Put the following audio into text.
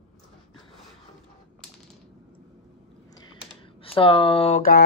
So, guys.